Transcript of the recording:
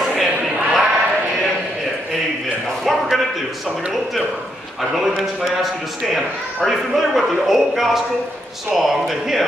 And be glad in it. Amen. Now what we're going to do is something a little different. I will eventually ask you to stand. Are you familiar with the old gospel song, the hymn?